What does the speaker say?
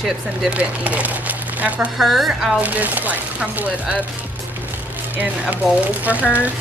Chips and dip it and eat it. Now for her, I'll just like crumble it up in a bowl for her.